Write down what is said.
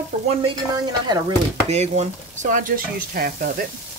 For one medium onion, I had a really big one, so I just used half of it.